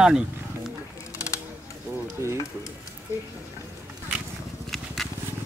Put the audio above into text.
Ni. Oh, itu.